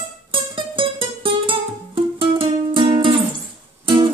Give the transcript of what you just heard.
(no speech)